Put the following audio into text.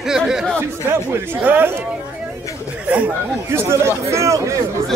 She stepped with it. You still at the field?